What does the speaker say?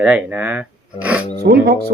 ได้นะ 06